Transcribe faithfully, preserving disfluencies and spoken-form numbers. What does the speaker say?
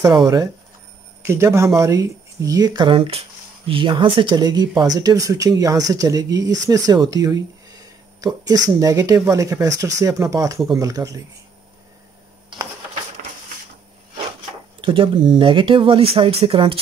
तरह हो रहा है कि जब हमारी ये करंट यहाँ से चलेगी, पॉजिटिव स्विचिंग यहाँ से चलेगी, इसमें से होती हुई, तो इस नेगेटिव वाले कैपेसिटर से अपना पाथ मुकम्मल कर लेगी। तो जब नेगेटिव वाली साइड से करंट।